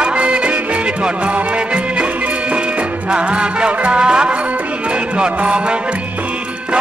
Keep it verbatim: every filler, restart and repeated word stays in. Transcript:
พี่ก็ตอบไม่ตรี ถ้าหากเจ้ารักพี่ก็ตอบไม่ตรี